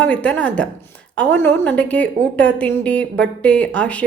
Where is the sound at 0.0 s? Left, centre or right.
Centre.